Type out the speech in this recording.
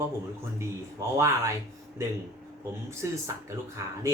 ว่าผมเป็นคนดี เพราะว่าอะไรหนึ่งผมซื่อสัตย์กับลูกค้านี่